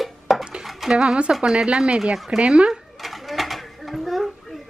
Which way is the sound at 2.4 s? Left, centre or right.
Right.